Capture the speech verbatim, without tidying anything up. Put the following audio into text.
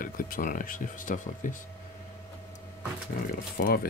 Clips on it actually for stuff like this. Now we've got a five.